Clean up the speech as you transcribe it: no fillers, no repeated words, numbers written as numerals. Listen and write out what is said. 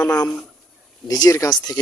আম নিজের গাছ থেকে।